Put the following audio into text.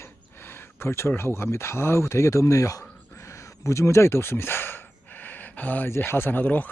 벌초를 하고 갑니다. 아우, 되게 덥네요. 무지무지하게 덥습니다. 아, 이제 하산하도록.